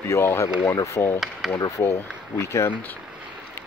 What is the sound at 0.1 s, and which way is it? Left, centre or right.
Speech, left.